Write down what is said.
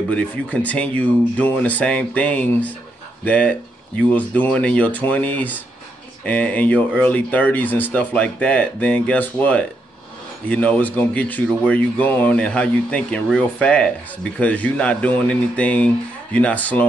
But if you continue doing the same things that you was doing in your 20s and in your early 30s and stuff like that, then guess what? You know, it's going to get you to where you going and how you thinking real fast, because you're not doing anything. You're not slowing.